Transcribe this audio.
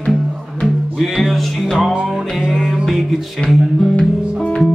Well, she gone and make a change.